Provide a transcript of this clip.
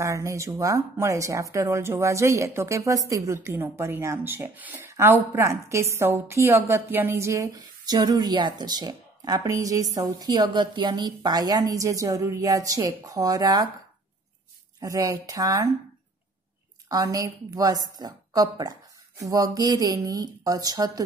કારણે જોવા મળે છે. આફ્ટર ઓલ જોવા જઈએ તો કે વસ્તી વૃદ્ધિનું પરિણામ છે. આ ઉપરાંત કે સૌથી અગત્યની જે જરૂરિયાત છે, આપણી જે સૌથી અગત્યની પાયાની જે જરૂરિયાત છે, ખોરાક, રહેઠાણ અને વસ્ત્ર, કપડાં વગેરેની અછત.